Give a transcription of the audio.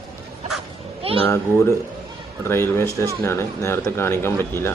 Nagaur railway സ്റ്റേഷനാണ്. നേരത്തെ കാണിക്കാൻ പറ്റിയില്ല.